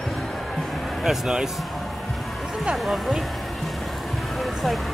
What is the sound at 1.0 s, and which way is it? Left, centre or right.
Speech, centre.